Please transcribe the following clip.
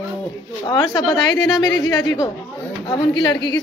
और सब बधाई देना मेरे जीजा जी को, अब उनकी लड़की की।